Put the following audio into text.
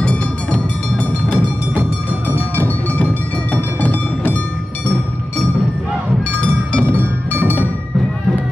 (no speech)